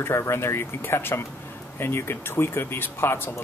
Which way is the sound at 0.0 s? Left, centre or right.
Left.